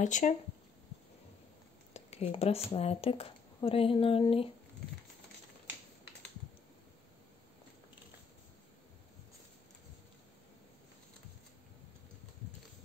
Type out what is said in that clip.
Такий браслетик оригінальний.